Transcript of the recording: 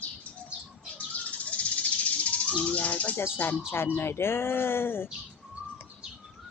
ยายก็จะสั่นๆ หน่อยเด้อ